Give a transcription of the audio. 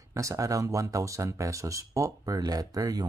Nasa around 1,000 pesos po per letter yung